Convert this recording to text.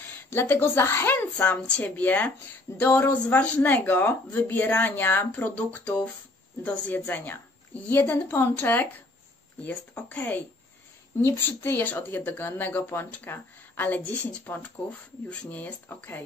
Dlatego zachęcam Ciebie do rozważnego wybierania produktów do zjedzenia. Jeden pączek jest ok. Nie przytyjesz od jednego pączka, ale 10 pączków już nie jest ok.